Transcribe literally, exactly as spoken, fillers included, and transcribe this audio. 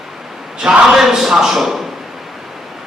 জালেম শাসক।